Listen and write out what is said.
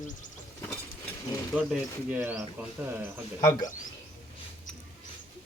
ದೊಡ್ಡ ಎತ್ತಿಗೆ ಹಾಕುವಂತ ಹಗ್ಗ. ಹಗ್ಗ.